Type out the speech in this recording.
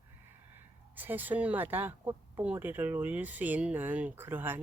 새순마다 꽃봉오리를 올릴 수 있는 그러한.